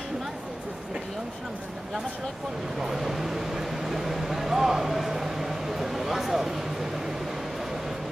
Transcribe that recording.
מה זה? זה מיליון שם, למה שלא ייפול?